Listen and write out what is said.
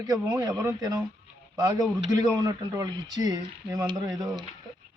ఎవరు తినం, బాగా వృద్ధులుగా ఉన్నటువంటి వాళ్ళకి ఇచ్చి మేమందరం ఏదో.